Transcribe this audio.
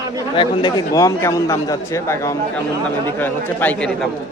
তো এখন দেখি গম কেমন দাম যাচ্ছে বা গম কেমন দামে বিক্রয় হচ্ছে, পাইকারি দাম।